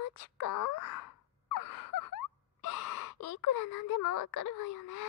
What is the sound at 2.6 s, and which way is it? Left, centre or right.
Speech, left.